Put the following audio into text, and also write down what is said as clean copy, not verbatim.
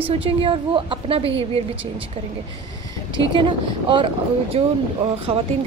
सोचेंगे और वो अपना बिहेवियर भी चेंज करेंगे, ठीक है ना। और जो ख़वातीन।